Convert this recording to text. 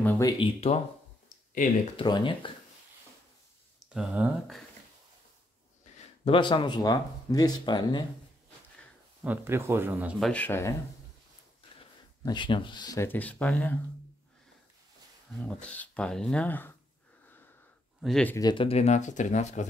Ito Electronic. Так. Два санузла, две спальни. Вот прихожая у нас большая. Начнем с этой спальни. Вот спальня. Здесь где-то 12-13 квадратов.